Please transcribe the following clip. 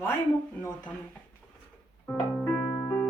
Називаємо нотами.